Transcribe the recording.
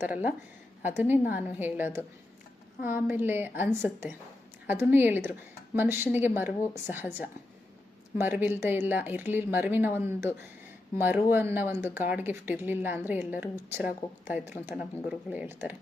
ಹೋಗ್ತಾರಲ್ಲ, ಅದನ್ನೇ ನಾನು ಹೇಳೋದು. ಆಮೇಲೆ ಅನಿಸುತ್ತೆ, ಅದನ್ನೇ ಹೇಳಿದರು, ಮನುಷ್ಯನಿಗೆ ಮರುವು ಸಹಜ, ಮರುವಿಲ್ಲದೆ ಎಲ್ಲ ಇರಲಿಲ್ಲ, ಮರುವು ಅನ್ನೋ ಒಂದು ಗಾಡ್ ಗಿಫ್ಟ್ ಇರಲಿಲ್ಲ ಅಂದರೆ ಎಲ್ಲರೂ ಹುಚ್ಚರಾಗಿ ಹೋಗ್ತಾಯಿದ್ರು ಅಂತ ನಮ್ಮ ಗುರುಗಳು ಹೇಳ್ತಾರೆ.